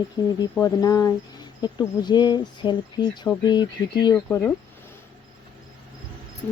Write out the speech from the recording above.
কি বিপদ নাই, একটু বুঝে সেলফি, ছবি, ভিডিও করো।